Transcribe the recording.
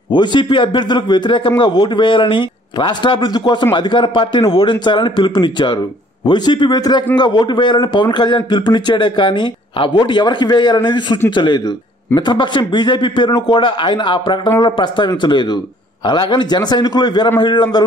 YCP అభ్యర్థులకు వ్యతిరేకంగా vote వేయాలని, రాష్ట్రాభివృద్ధి కోసం అధికార పార్టీని ఓడించాలని పిలుపునిచ్చారు. వైసీపీ వ్యతిరేకంగా ఓటు వేయాలని పవన్ కళ్యాణ్ పిలుపునిచ్చాడే కానీ ఆ ఓటు ఎవరికి వేయాలనేది సూచించలేదు. మిత్రపక్షం బీజేపీ పేరును కూడా ఆయన ఆ ప్రకటనలో ప్రస్తావించలేదు. అలాగని జన సైనికులు, వీర మహిళలందరూ